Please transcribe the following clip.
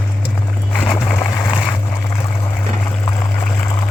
(no speech)